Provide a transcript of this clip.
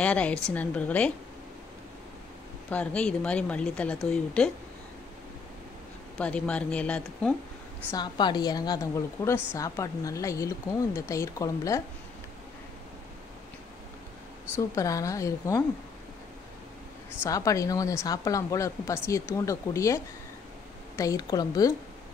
தயாராகிடுச்சு நண்பர்களே. பாருங்கள், இது மாதிரி மல்லித்தழை தூவி விட்டு பரிமாறுங்க எல்லாத்துக்கும். சாப்பாடு இறங்காதவங்களுக்கு கூட சாப்பாடு நல்லா இழுக்கும். இந்த தயிர் குழம்புல சூப்பரான இருக்கும். சாப்பாடு இன்னும் கொஞ்சம் சாப்பிடலாம் போல் இருக்கும். பசியை தூண்டக்கூடிய தயிர் குழம்பு.